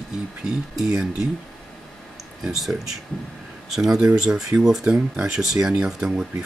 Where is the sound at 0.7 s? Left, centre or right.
Centre.